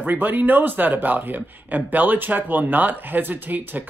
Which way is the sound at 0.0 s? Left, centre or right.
Right.